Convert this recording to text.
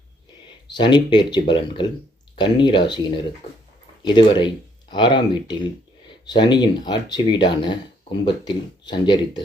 சனி பெயர்ச்சி பலன்கள் கன்னி ராசியினருக்கு. இதுவரை ஆறாம் வீட்டில் சனியின் ஆட்சி வீடான கும்பத்தில் சஞ்சரித்த.